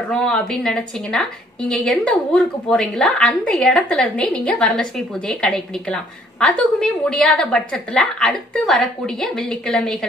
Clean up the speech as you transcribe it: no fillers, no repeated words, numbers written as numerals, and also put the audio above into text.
அப்படின்னு நினைச்சீங்கன்னா நீங்க எந்த ஊருக்கு போறீங்களோ அந்த இடத்துல இருந்தே நீங்க வரலட்சுமி பூஜையை கடைபிடிக்கலாம். அதுக்குமே முடியாத பட்சத்துல அடுத்து வரக்கூடிய வெள்ளிக்கிழமைகள்.